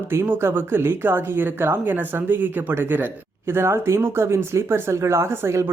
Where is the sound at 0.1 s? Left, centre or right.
Right.